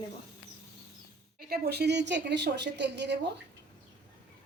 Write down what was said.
নেব। এটা বসিয়ে দিয়েছি, এখানে সর্ষের তেল দিয়ে দেবো।